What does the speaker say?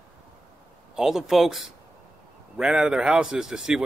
All the folks ran out of their houses to see what